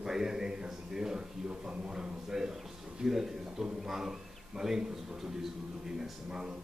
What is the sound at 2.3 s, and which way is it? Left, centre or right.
Speech, centre.